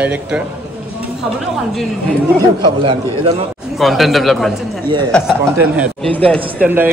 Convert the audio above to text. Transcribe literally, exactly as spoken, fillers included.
Director. খাবলৈও শান্তি নিদিয়ে। নিদিও খাবলৈ আণ্টি এজনো। Content development. Yes, content head. Is the assistant director.